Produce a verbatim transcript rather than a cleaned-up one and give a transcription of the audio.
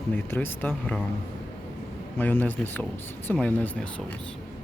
триста грам. Майонезний соус. Це майонезний соус.